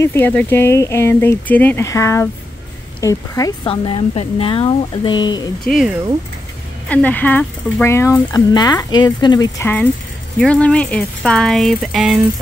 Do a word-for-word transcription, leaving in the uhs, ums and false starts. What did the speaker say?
The other day, and they didn't have a price on them, but now they do. And the half round mat is gonna be ten. Your limit is five ends.